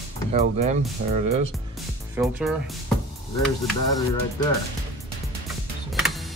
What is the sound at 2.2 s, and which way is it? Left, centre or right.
Speech, centre.